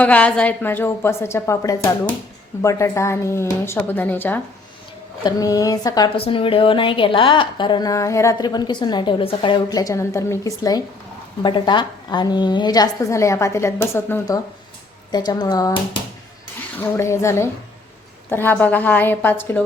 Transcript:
बघा, आज आहेत माझ्या उपवासाच्या पापड्या चालू, बटाटा आणि साबुदाण्याच्या. तर मी सकाळपासून व्हिडिओ नाही केला, कारण हे रात्री पण किसून नाही ठेवलं. सकाळी उठल्याच्या नंतर मी किसलंय बटाटा आणि हे जास्त झालं, या पातेल्यात बसत नव्हतं, त्याच्यामुळं एवढं हे झालंय. तर हा बघा, हा आहे 5 किलो.